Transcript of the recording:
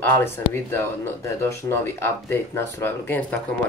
Ali sam video da je došao novi update na Survival Games, tako da moram.